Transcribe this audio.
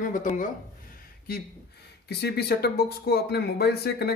में बताऊंगा कि किसी भी सेटअप बॉक्स को अपने मोबाइल से कनेक्ट।